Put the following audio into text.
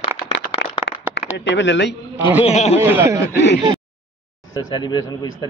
ये टेबल ले ली। सेलिब्रेशन को इस तरह।